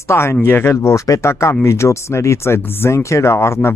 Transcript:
Վստահ են եղել, որ պետական միջոցներից այդ զենքերը առնվում։